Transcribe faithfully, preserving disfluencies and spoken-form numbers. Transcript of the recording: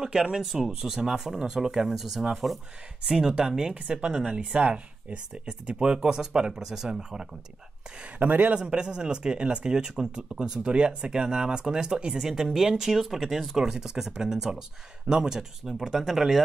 Que armen su, su semáforo, no solo que armen su semáforo, sino también que sepan analizar este, este tipo de cosas para el proceso de mejora continua. La mayoría de las empresas en, los que, en las que yo he hecho consultoría se quedan nada más con esto y se sienten bien chidos porque tienen sus colorcitos que se prenden solos. No, muchachos, lo importante en realidad